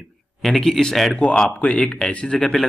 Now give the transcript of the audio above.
यानी कि इस एड को आपको एक ऐसी जगह पे।